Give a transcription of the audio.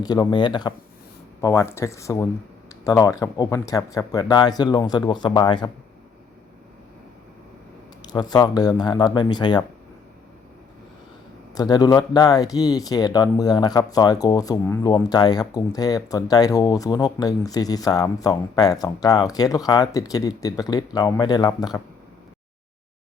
กิโลเมตรนะครับ ประวัติเช็คศูนย์ตลอดครับ Open Cab แคปเปิดได้ขึ้นลงสะดวกสบายครับ รถซอกเดิมนะฮะน็อตไม่มีขยับ สนใจดูรถได้ที่เขตดอนเมืองนะครับ ซอยโกสุมรวมใจครับกรุงเทพ สนใจโทร 0614432829 เคสลูกค้าติดเครดิตติดแบล็คลิสต์เราไม่ได้รับนะครับ